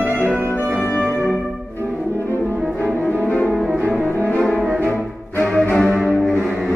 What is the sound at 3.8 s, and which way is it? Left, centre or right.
Brass instrument, left.